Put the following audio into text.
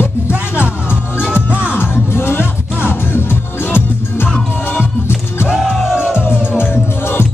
Venga, palakpak.